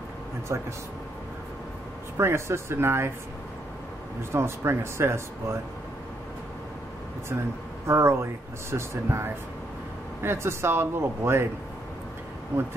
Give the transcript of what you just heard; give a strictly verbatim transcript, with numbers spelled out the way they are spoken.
It's like a spring assisted knife. There's no spring assist, but it's an early assisted knife. And it's a solid little blade. One